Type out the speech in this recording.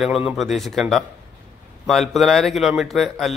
കാര്യങ്ങളൊന്നും പ്രതീക്ഷിക്കേണ്ട. 40,000 കിലോമീറ്റർ.